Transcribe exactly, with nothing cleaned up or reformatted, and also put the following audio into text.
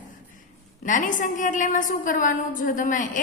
નાની સંખ્યા એટલે એમાં શું કરવાનું? જો તમે.